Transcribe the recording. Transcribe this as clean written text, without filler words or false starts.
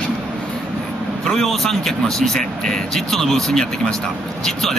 プロ用三脚の老舗、ジッツォのブースにやってきました。ジッツォは